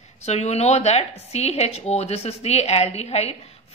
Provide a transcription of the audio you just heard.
So you know that CHO, this is the aldehyde.